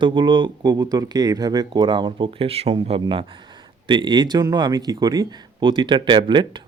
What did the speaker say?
এতগুলো কবুতরকে এইভাবে করা আমার পক্ষে সম্ভব না। তো এই জন্য আমি কি করি, প্রতিটা ট্যাবলেট